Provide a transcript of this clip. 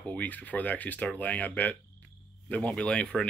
Couple weeks before they actually start laying, I bet. They won't be laying for an